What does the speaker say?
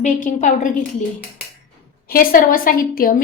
Baking powder घेतली. हे सर्व साहित्य.